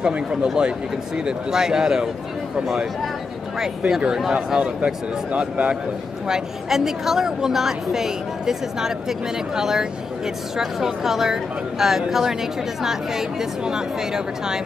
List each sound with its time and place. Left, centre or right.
0.1 s a woman's voice: centre
3.5 s a woman's voice: centre
6.2 s a woman's voice: centre